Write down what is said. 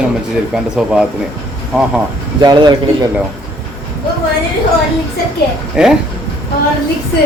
അമ്മച്ചി ശരിക്കും എന്റെ സ്വഭാവത്തിന്. ആഹാ, ഇജാള് തിരക്കടില്ലല്ലോ. ഹോർലിക്സ് ഒക്കെ. ഏ? ഹോർലിക്സ്.